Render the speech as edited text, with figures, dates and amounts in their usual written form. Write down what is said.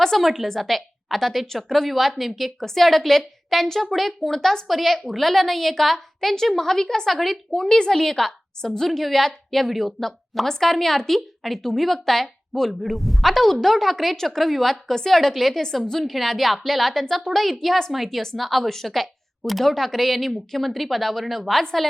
असं म्हटलं जात आहे. आता ते चक्रव्यूहात नेमके कसे अडकलेत, त्यांच्या पुढे कोणताच पर्याय उरलेला नाहीये का, त्यांची महाविकास आघाडीत कोंडी झालीये का, समजून घेऊयात या व्हिडिओतनं. नमस्कार, मी आरती आणि तुम्ही बघताय बोल भिडू. आता उद्धव ठाकरे चक्रव्यूहात कसे अडकलेत हे समजून घेण्याआधी आपल्याला त्यांचा थोडा इतिहास माहिती असणं आवश्यक आहे. उद्धव ठाकरे यांनी मुख्यमंत्री पदावरनं वाद झाल्या.